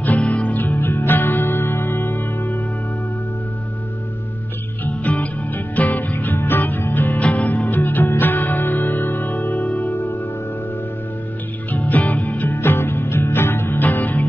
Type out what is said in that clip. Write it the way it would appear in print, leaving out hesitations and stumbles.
(no speech)